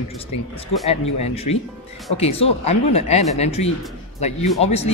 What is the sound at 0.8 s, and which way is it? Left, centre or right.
Speech, centre.